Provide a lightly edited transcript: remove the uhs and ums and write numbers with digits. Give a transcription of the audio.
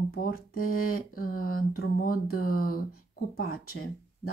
Comporte într-un mod cu pace. Da?